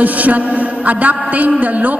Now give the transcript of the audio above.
Adopting the